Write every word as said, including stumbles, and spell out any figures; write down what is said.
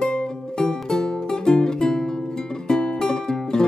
(no speech)